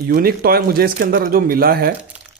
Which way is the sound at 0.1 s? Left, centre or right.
Right.